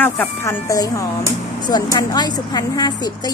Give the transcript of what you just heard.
กับพันธุ์เตยหอม ส่วนพันธุ์อ้อยสุพรรณ50ก็